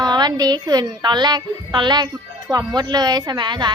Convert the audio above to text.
มันดีขึ้นตอนแรกท่วมหมดเลยใช่ไหมอาจารย์?